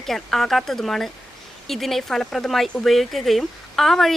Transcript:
ആകാത്തതുമാണ്. ഇതിനെ ഫലപ്രദമായി ഉപയോഗിക്കുകയും ആ വഴി.